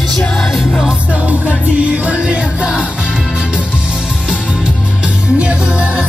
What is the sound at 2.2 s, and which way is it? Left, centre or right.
Music, right.